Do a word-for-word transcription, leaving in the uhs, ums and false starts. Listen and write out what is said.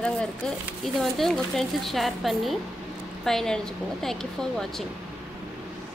தாங்க இருக்குது. இதை வந்து உங்கள் ஃப்ரெண்ட்ஸுக்கு ஷேர் பண்ணி பயனடைஞ்சுக்கோங்க. Thank you for வாட்சிங்.